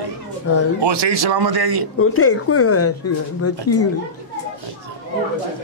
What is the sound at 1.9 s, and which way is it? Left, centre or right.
A woman's voice, left.